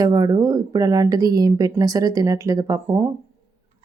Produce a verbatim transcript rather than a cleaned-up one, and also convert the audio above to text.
వాడు. ఇప్పుడు అలాంటిది ఏం పెట్టినా సరే తినట్లేదు పాపం.